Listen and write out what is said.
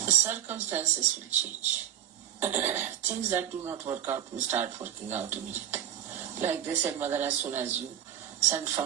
The circumstances will change. Things that do not work out will start working out immediately. Like they said, Mother, as soon as you send from